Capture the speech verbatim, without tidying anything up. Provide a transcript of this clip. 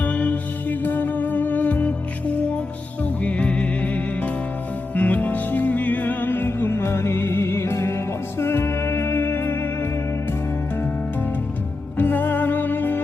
시간은 추억 속에 묻히면 그만인 것을 나는.